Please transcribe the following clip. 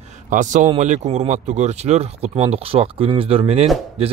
Ассалому алейкум, урматтуу көрүүчүлөр, кутмандуу кушубак күнүңүздөр менен.